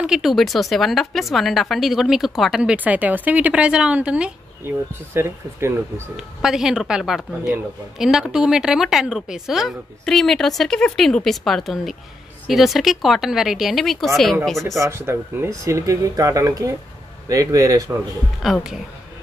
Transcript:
మనకి 2 బిట్స్ వస్తాయి, 1.5 + 1.5 అండి. ఇది కూడా మీకు కాటన్ బిట్స్ అయితే వస్తాయి. వీటి ప్రైస్ ఎలా ఉంటుంది? ఇవి వచ్చేసరికి 15 రూపీస్. 15 రూపాయలు పడుతుంది. 15 రూపాయలు. ఇందాక 2 మీటర్ ఏమో 10 రూపీస్, 3 మీటర్ వచ్చేసరికి 15 రూపీస్ పడుతుంది. ఇది వచ్చేసరికి కాటన్ వెరైటీ అండి, మీకు సేమ్ కాబట్టి కాస్ట్ తగ్గుతుంది. సిల్క్కి కాటన్కి రేట్ వేరియేషన్ ఉంటుంది. ఓకే.